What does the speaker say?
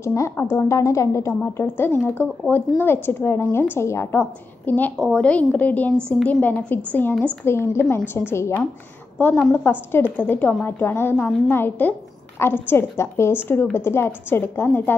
അതുകൊണ്ടാണ് 2 ടൊമാറ്റോ എടുത്ത്. നിങ്ങൾക്ക് ഒന്ന് വെച്ചിട്ട് വേണമെങ്കിലും ചെയ്യാം കേട്ടോ. പിന്നെ ഓരോ ഇൻഗ്രീഡിയൻസിന്റെയും ബെനിഫിറ്റ്സ് ഞാൻ സ്ക്രീനിൽ മെൻഷൻ ചെയ്യാം. അപ്പോൾ നമ്മൾ ഫസ്റ്റ് എടുത്തത് ടൊമാറ്റോ ആണ്. അത് നന്നായിട്ട് അരച്ചെടുക്കുക, പേസ്റ്റ് രൂപത്തിൽ അരച്ചെടുക്കുക. എന്നിട്ട്